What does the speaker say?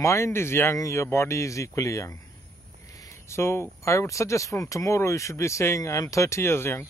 Mind is young, your body is equally young. So I would suggest from tomorrow you should be saying, I'm 30 years young.